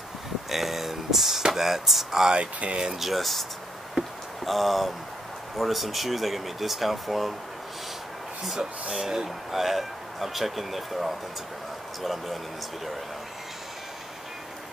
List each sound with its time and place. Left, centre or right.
0.5 s a sound: centre
1.5 s speech: centre
2.3 s speech: right
2.8 s speech: centre
4.5 s speech: centre
8.5 s speech: centre